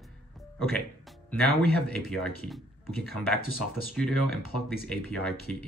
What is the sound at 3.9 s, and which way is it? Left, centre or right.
Speech, centre.